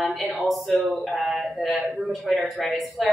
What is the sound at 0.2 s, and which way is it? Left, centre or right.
Speech, centre.